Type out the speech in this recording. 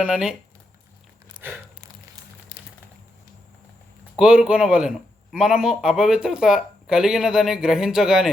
కోరుకొనవలెను. మనము అపవిత్రత కలిగినదని గ్రహించగానే.